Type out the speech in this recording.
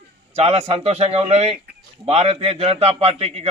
చాలా సంతోషంగా ఉన్నది. భారతీయ జనతా పార్టీకి.